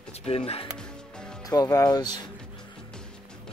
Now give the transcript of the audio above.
It's been 12 hours.